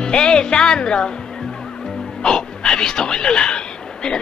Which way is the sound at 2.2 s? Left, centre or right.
Centre.